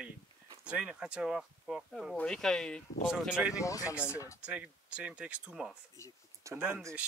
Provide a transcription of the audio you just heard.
Training канча убакыт? Бул 2 ай. So training takes 2 months. And then.